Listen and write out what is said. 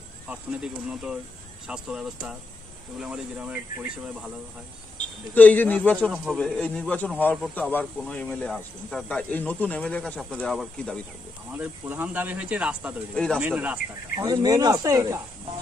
অর্থনৈতিক উন্নত, স্বাস্থ্য ব্যবস্থা, এগুলো আমাদের গ্রামের পরিষেবা ভালো হয়। তো এই যে নির্বাচন হবে, এই নির্বাচন হওয়ার পর তো আবার কোনো এমএলএ আসবেন, তা এই নতুন এমএলএ কাছে আপনাদের আবার কি দাবি থাকবে? আমাদের প্রধান দাবি হয়েছে রাস্তা তৈরি, এই রাস্তাটা। মেন রাস্তাটা। আমাদের মেন রাস্তা এটা।